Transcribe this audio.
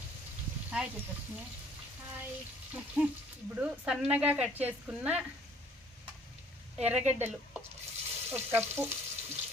Hi చెప్పచ్చు. Hi. ఇప్పుడు సన్నగా కట్ చేసుకున్న ఎర్రగడ్డలు ఒక కప్పు.